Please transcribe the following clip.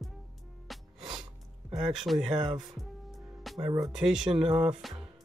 I actually have my rotation off.